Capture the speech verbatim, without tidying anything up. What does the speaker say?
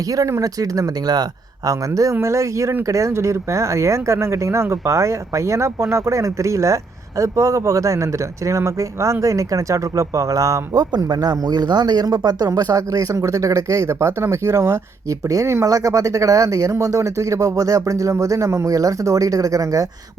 Heroine முன்னாடி சொல்லிட்டு இருந்தேன் பார்த்தீங்களா, அவங்க வந்து உண்மையிலே ஹீரோயின் கிடையாதுன்னு சொல்லியிருப்பேன். அது ஏன் காரணம் கேட்டிங்கன்னா, அவங்க பாய பையனாக பொண்ணாக கூட எனக்கு தெரியல. அது போக போக தான் என்னன்னு தெரியும். சரிங்களா மக்களே, வாங்க இன்றைக்கான சாப்டருக்குள்ளே போகலாம். ஓப்பன் பண்ணால் முயல் தான் அந்த எறும்பை பார்த்து ரொம்ப சாக்கு ரீசன் கொடுத்துட்டு கிடக்கு. இதை பார்த்து நம்ம ஹீரோவும் இப்படியே நீ மல்லாக்கா பார்த்துட்டு கிட, அந்த எறும்பு வந்து உன்னை தூக்கிட்டு போக போகுது அப்படின்னு சொல்லும்போது நம்ம எல்லாரும் சேர்ந்து ஓடிக்கிட்டு கிடக்குறாங்க.